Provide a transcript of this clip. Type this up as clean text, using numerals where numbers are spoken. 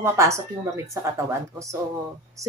Pumapasok yung lamig sa katawan ko. So,